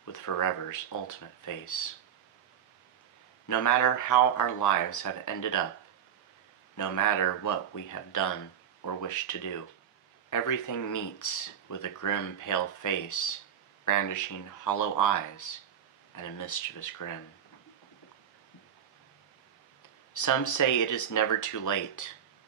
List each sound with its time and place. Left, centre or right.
0.0 s speech: left
3.4 s speech: left
6.8 s speech: left
20.2 s speech: left